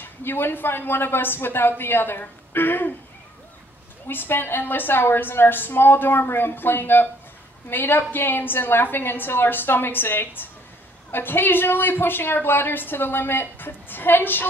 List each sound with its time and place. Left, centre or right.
0.0 s a woman's voice: left
4.1 s a woman's voice: left